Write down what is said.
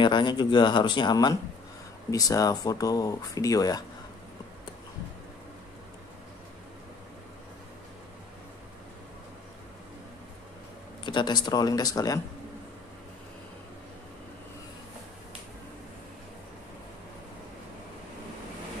Kameranya juga harusnya aman, bisa foto video ya. Kita tes rolling tes kalian.